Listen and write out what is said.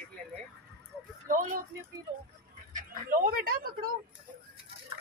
लो लो, अपनी अपनी लो लो बेटा, पकड़ो।